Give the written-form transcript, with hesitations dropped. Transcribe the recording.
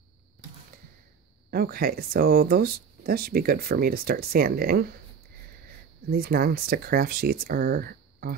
Okay, so that should be good for me to start sanding. And these non-stick craft sheets are